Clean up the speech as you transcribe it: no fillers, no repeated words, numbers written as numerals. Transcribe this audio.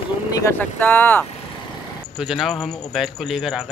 Zoom नहीं कर सकता। तो जनाब हम उबैद को लेकर आ गए।